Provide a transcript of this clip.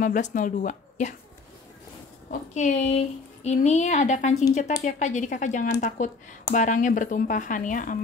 1502 ya. Oke, ini ada kancing cetak ya kak, jadi kakak jangan takut barangnya bertumpahan ya.